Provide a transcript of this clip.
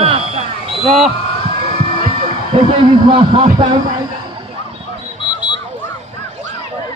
र यसै बिचमा हाफ टाइम।